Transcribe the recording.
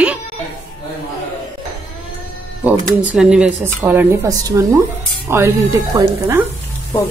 పోపు దినుసులు అన్నీ వేసేసుకోవాలండి. ఫస్ట్ మనము ఆయిల్ హీట్ ఎక్కిపోయింది కదా, పోపు.